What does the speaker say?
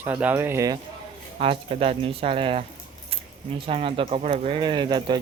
વરસાદ આવે છે આજ કદાચ નિશાળના તો કપડાં પહેરી લીધા તો.